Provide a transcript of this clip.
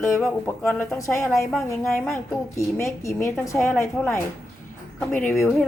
เลยว่าอุปกรณ์เราต้องใช้อะไรบ้างยังไงบ้างตู้กี่เมตรกี่เมตรต้องใช้อะไรเท่าไหร่ เขามีรีวิวให้